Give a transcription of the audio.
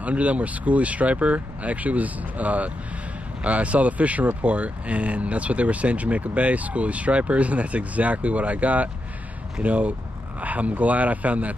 Under them were schoolie striper. I actually was, I saw the fishing report, and that's what they were saying, Jamaica Bay, schoolie stripers, and that's exactly what I got. You know, I'm glad I found that.